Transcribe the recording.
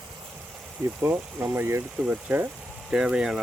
இப்போது நம்ம எடுத்து வச்ச தேவையான